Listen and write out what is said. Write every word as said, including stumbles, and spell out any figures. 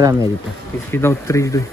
Prea merită. Deci îi dau treizeci și doi.